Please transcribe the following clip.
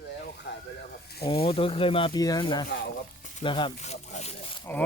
แล้วขายไปแล้วครับ โอ้ตัวเคยมาปีนั้นนะ ขาวครับ เหรอครับ ครับขายไปแล้ว อ๋อ